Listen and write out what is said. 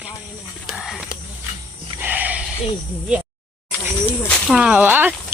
বাবা।